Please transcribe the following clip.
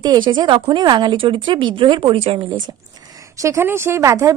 এসেছে, তখনই বাঙালি চরিত্রে বিদ্রোহের পরিচয় মিলেছে। সেখানে সেই বাধার।